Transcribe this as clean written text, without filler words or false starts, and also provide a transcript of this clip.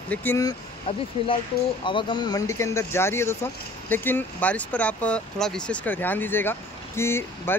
लेकिन अभी फ़िलहाल तो आवागमन मंडी के अंदर जारी है दोस्तों। लेकिन बारिश पर आप थोड़ा विशेष कर ध्यान दीजिएगा कि बारिश।